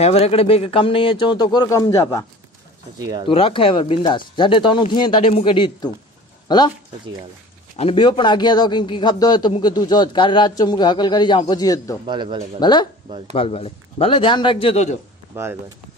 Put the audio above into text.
हेवर हिकिड़े ॿिए खे कम नहीं अचूं तो कोरो कम जा पा। सची ॻाल्हि। तूं रख हेवर बिंदास, जॾहिं तोनू थिए तॾहिं मूंखे ॾी तूं। हला। सची ॻाल्हि। अने ॿियो पण अॻियां तो कंहिंखे खपंदो तो मूंखे तूं चओ, काले राति जो मूंखे हकल करी जाऊं पुॼी अचंदो। भले भले। भले भले भले भले भले, ध्यान रखजे तोजो। भले भले।